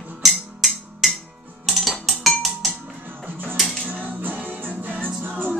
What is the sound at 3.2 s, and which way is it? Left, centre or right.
Music, right.